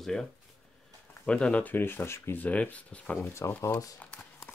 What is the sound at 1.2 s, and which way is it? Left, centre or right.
Speech, left.